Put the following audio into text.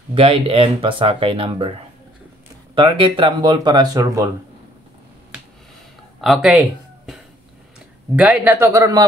Guide and pasakay number. Target rumble para sureball. Okay. Guide na to karon mga.